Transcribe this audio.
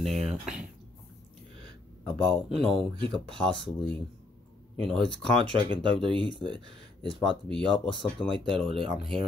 There about, you know, he could possibly, you know, his contract in WWE is about to be up or something like that, or I'm hearing.